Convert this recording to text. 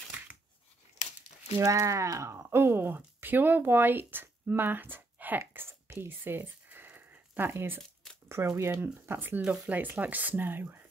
Wow. Oh, pure white matte hex pieces. That is brilliant. That's lovely. It's like snow.